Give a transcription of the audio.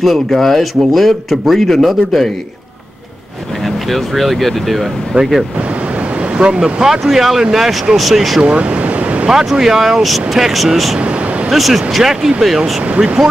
Little guys will live to breed another day. Man, it feels really good to do it. Thank you. From the Padre Island National Seashore, Padre Isles, Texas, this is Jackie Bales reporting.